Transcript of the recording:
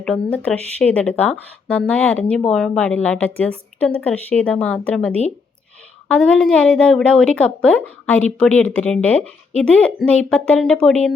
ഒന്ന് ക്രഷ് ചെയ്തെടുക്കുക. നന്നായി അരഞ്ഞു പോകാൻ പാടില്ല കേട്ടോ, ജസ്റ്റ് ഒന്ന് ക്രഷ് ചെയ്താൽ മാത്രം മതി. അതുപോലെ ഞാനിതാ ഇവിടെ 1 കപ്പ് അരിപ്പൊടി എടുത്തിട്ടുണ്ട്. ഇത് നെയ്പ്പത്തലിന്റെ പൊടി.